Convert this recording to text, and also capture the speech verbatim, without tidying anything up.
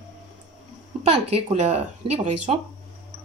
البانكيك ولا اللي بغيتو.